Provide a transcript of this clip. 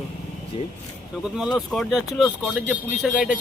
জি। শওকত মোল্লা Scott যাচ্ছিল, স্কটের যে পুলিশের গাড়িটা।